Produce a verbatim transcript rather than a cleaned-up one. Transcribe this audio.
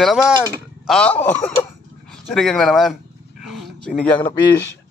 Na naman. Ah, sinigang na naman. Sinigang na fish.